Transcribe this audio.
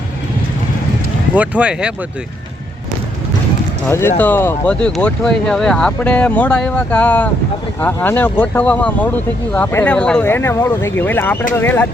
ગોઠવાય હે બધું, હજી તો બધું ગોઠવાય છે. હવે આપણે મોડા આવ્યા કે આને ગોઠવવામાં મોડું થઈ ગયું કે આપણે વહેલા એને મોડું આવ્યા? એને મોડું થઈ ગયું. એટલે આપણે તો વહેલા જ.